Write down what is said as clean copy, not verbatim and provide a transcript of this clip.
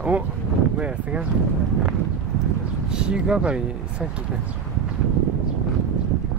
お、Wait a second. 気がかり、さっき言った。